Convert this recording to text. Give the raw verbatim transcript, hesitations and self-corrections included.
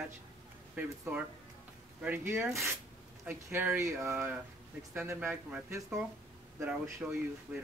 Favorite store. Right here, I carry uh, an extended mag for my pistol that I will show you later.